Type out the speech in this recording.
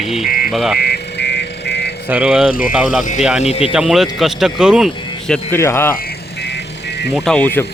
ही बघा, सर्व लोटावं लागते आणि त्याच्यामुळेच कष्ट करून शेतकरी हा मोठा होऊ शकतो.